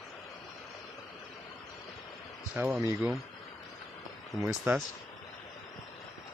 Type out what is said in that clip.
Ciao amigo, ¿cómo estás?